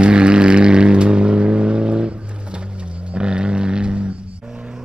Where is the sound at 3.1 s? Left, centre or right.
Right.